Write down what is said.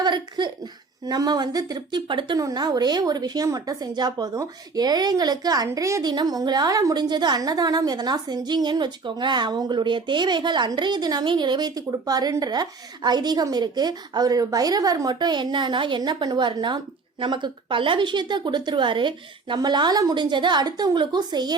பைரவருக்கு நம்ம வந்து திருப்திப்படுத்தணும்னா ஒரே ஒரு விஷயம் மட்டும் செஞ்சால் போதும். ஏழைங்களுக்கு அன்றைய தினம் உங்களால் முடிஞ்சது அன்னதானம் எதனா செஞ்சீங்கன்னு வச்சுக்கோங்க, அவங்களுடைய தேவைகள் அன்றைய தினமே நிறைவேற்றி கொடுப்பாருன்ற ஐதீகம் இருக்குது. அவர் பைரவர் மட்டும் என்னன்னா என்ன பண்ணுவாருன்னா, நமக்கு பல விஷயத்த கொடுத்துருவாரு. நம்மளால முடிஞ்சதை அடுத்தவங்களுக்கும் செய்ய.